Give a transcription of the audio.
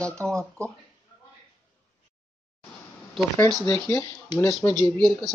बताता हूँ आपको। तो फ्रेंड्स देखिए, मैंने इसमें JBL का।